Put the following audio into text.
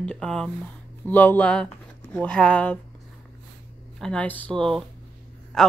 Lola will have a nice little